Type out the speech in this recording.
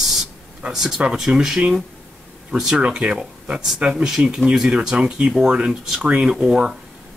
6502 machine through a serial cable. That machine can use either its own keyboard and screen or